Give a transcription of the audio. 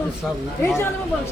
Heyecanımı.